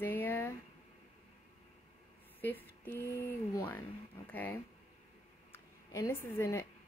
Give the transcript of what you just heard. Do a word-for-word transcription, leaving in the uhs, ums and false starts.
Isaiah fifty-one, okay? And this is in the